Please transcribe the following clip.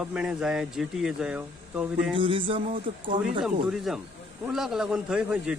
Government जाय GTA जायो तो कितें ट्युरिझम. टुरिझम कोलाक लागून थंय खंय.